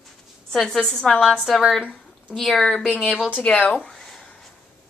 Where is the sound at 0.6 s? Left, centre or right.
Centre.